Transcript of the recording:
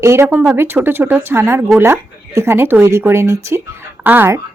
এইরকমভাবে ছোট ছোট ছানার গোলা এখানে তৈরি করে নিচ্ছি। আর